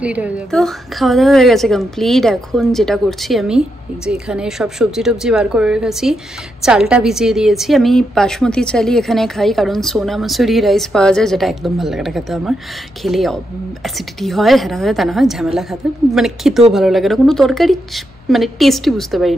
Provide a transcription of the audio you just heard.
তো খাওয়া দাওয়া হয়ে গেছে কমপ্লিট। এখন যেটা করছি আমি, এই যে এখানে সব সবজি টবজি বার করে রেখেছি, চালটা ভিজিয়ে দিয়েছি। আমি বাসমতি চালই এখানে খাই, কারণ সোনা মাসুরি রাইস পাওয়া যায়, যেটা একদম ভালো লাগে না খেতে আমার, খেলে অ্যাসিডিটি হয়, হ্যাঁ হয় তা না হয় ঝামেলা খেতে, মানে খেতেও ভালো লাগে না, কোনো তরকারি মানে টেস্টই বুঝতে পারি।